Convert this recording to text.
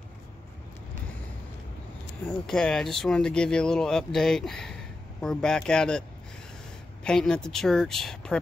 Okay, I just wanted to give you a little update. We're back at it, painting at the church,